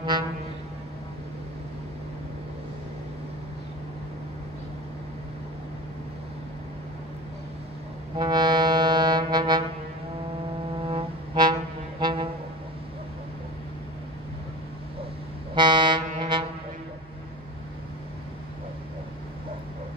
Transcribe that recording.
(no speech)